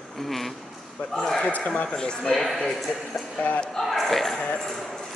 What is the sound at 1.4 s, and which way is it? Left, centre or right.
Speech, left.